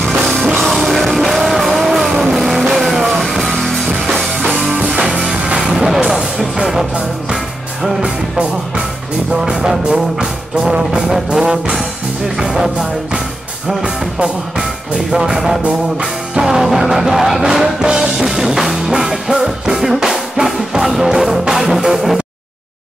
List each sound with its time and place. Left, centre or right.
0.2 s music: centre
4.7 s music: right
5.0 s music: centre
6.0 s music: centre
8.0 s music: right
9.3 s music: centre
12.4 s music: centre
13.7 s music: centre
21.9 s a sound: centre